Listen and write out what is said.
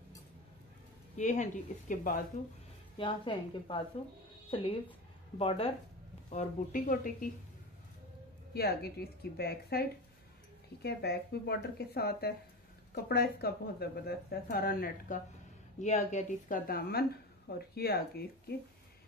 ये हैं जी इसके बाजू, यहाँ से आएंगे बाजू, स्लीव्स, बॉर्डर और बूटी गोटे की। ये आगे जी इसकी बैक साइड, ठीक है, बैक भी बॉर्डर के साथ है। कपड़ा इसका बहुत ज़बरदस्त है, सारा नेट का। ये आ गया जी इसका दामन और ये आ गई इसकी।